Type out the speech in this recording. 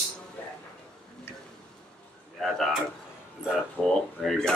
Yeah, dog. Is that a pool? There you go.